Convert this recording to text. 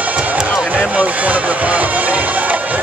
And Enloe's one of the bottom teams.